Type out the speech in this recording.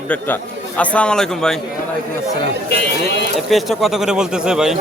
আপডেটটা। আসসালামু আলাইকুম ভাই। ওয়ালাইকুম আসসালাম। এই পেজটা কত করে বলতেছে ভাই?